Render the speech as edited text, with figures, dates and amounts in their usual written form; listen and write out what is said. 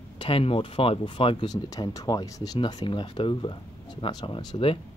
10 mod 5, well, 5 goes into 10 twice, there's nothing left over. So that's our answer there.